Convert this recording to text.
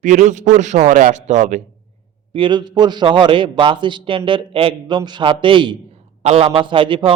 পিরোজপুর শহরে আসতে হবে। পিরোজপুর শহরে বাস স্ট্যান্ডের একদম সাথেই আল্লামা সাঈদী।